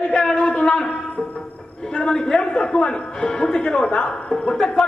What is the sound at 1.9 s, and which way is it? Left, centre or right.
A man's voice, centre.